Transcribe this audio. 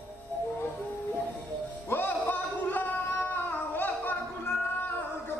Ô Faculà, ô Faculà, che